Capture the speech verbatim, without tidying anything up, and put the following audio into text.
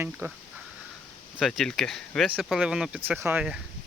Це тільки висипали, воно підсихає.